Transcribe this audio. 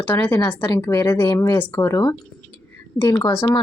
తినేస్తారు, ఇంక వేరేది ఏం వేసుకోరు. దీనికోసం.